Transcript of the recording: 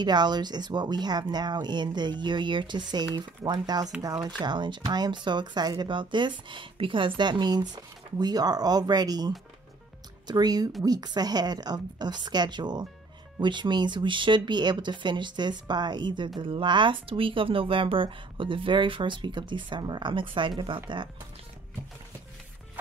Dollars is what we have now in the Your Year to Save $1,000 challenge. I am so excited about this because that means we are already 3 weeks ahead of schedule, which means we should be able to finish this by either the last week of November or the very first week of December. I'm excited about that.